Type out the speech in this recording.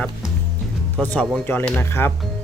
ทดสอบวงจรเลยนะครับ